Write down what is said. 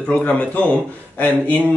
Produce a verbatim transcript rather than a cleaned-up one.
Program at home, and in